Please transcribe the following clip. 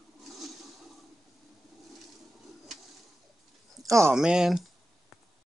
Oh, man.